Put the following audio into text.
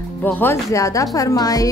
बहुत ज़्यादा फरमाइश।